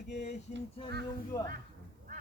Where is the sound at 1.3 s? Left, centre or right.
Centre.